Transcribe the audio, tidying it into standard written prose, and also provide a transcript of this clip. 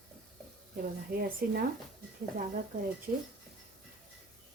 हे बघा, हे असे ना इथे जागा करायची.